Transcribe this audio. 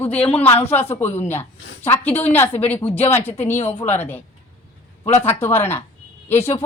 এমন মানুষও আছে কই না সাক্ষী দই না আছে, বেড়ি খুঁজে মানুষের নিয়েও ফোলারা দেয়, পোলা থাকতে পারে না এসব।